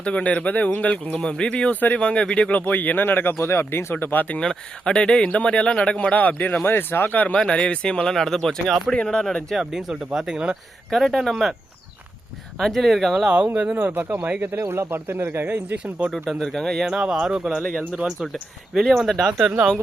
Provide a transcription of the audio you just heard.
கொண்டு இருப்பது உங்கள் குங்குமம் ரிவ்யூ. சரி வாங்க வீடியோக்குள்ளே போய் என்ன நடக்க போகுது அப்படின்னு சொல்லிட்டு பார்த்தீங்கன்னா, அடே இந்த மாதிரியெல்லாம் நடக்குமாடா அப்படின்ற மாதிரி ஷாக்கார மாதிரி நிறைய விஷயமெல்லாம் நடந்து போச்சுங்க. அப்படி என்னடா நடந்துச்சு அப்படின்னு சொல்லிட்டு பார்த்தீங்கன்னா, கரெக்டாக நம்ம அஞ்சலி இருக்காங்களா, அவங்க வந்து ஒரு பக்கம் மயக்கத்திலே உள்ள படுத்துன்னு இருக்காங்க. இன்ஜெக்ஷன் போட்டு விட்டு வந்திருக்காங்க. ஏன்னா அவள் ஆர்வ கோளாறுல எழுந்துருவான்னு சொல்லிட்டு வெளியே வந்த டாக்டர் இருந்து அவங்க.